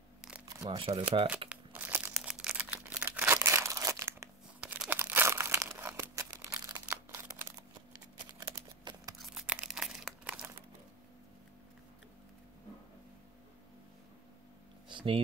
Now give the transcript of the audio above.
Marshadow pack. Sneasel.